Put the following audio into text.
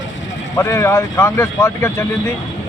మరి అది కాంగ్రెస్ పార్టీకే చెల్లింది.